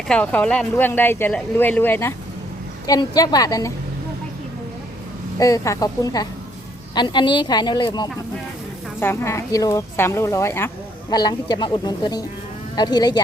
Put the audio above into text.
เขาร้านล่วงได้จะรวยรวยนะ อันจักบาทอันนี้ เออค่ะ ขอบคุณค่ะ อันนี้ขายแนวเริ่มมา35 กิโล3 โล 100อ่ะวันหลังที่จะมาอุดหนุนตัวนี้ เอาทีละอย่าง